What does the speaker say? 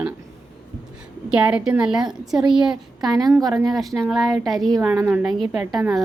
Carrot നല്ല ചെറിയ കനം കുറഞ്ഞ കഷ്ണങ്ങളായിട്ട് അരിയുവാണെന്നുണ്ടെങ്കിൽ പെട്ടെന്ന്.